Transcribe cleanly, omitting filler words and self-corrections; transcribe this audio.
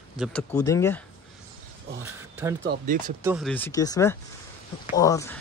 जब तक कूदेंगे। और ठंड तो आप देख सकते हो ऋषिकेश में। और।